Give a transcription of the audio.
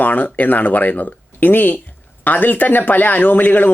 ആണ് എന്നാണ് പറയുന്നത്. ഇനി അതിൽ തന്നെ പല അനോമലികളും.